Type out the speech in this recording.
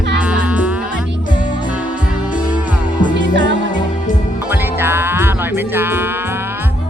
สวัสดีค่ะ พี่สาว มาเลยจ้าอร่อยไหมจ้า